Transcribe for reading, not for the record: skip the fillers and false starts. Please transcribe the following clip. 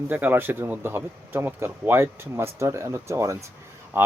তিনটা কালার শেডের মধ্যে হবে, চমৎকার white, mustard and হচ্ছে অরেঞ্জ। আর